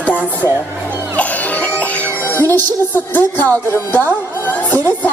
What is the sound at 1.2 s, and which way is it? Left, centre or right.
Music, left.